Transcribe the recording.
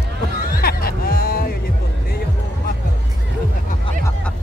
Ay, oye, tontello, máscara.